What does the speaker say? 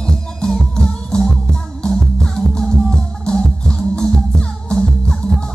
ละถึงไงถึงกันใครว่าแน่มันได้แข่งกับฉันคน